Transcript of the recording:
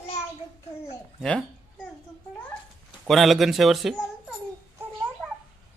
હે, કોના લગ્ન છે વર્ષી?